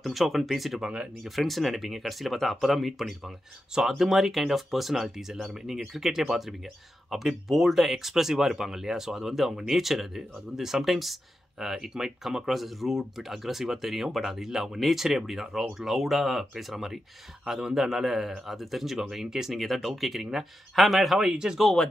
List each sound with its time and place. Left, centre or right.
0.0 s speech: centre
21.2 s speech: centre